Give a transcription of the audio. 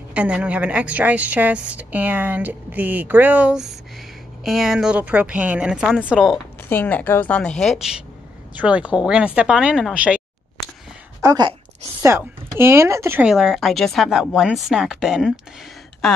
And then we have an extra ice chest and the grills and the little propane. And it's on this little thing that goes on the hitch. It's really cool. We're going to step on in and I'll show you. Okay, so in the trailer, I just have that one snack bin.